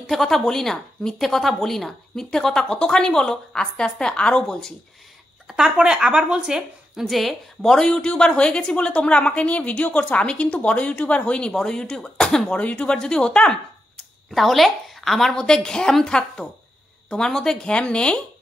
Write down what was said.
মিথ্যে কথা বলি না, মিথ্যে কথা বলি না। মিথ্যে কথা কতখানি বলো, আস্তে আস্তে আরও বলছি। তারপরে আবার বলছে যে বড় ইউটিউবার হয়ে গেছি বলে তোমরা আমাকে নিয়ে ভিডিও করছো। আমি কিন্তু বড় ইউটিউবার হইনি। বড় ইউটিউবার যদি হতাম তাহলে আমার মধ্যে ঘ্যাম থাকতো। তোমার মধ্যে ঘ্যাম নেই।